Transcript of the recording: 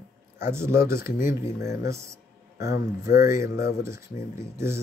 I just love this community, man. I'm very in love with this community. This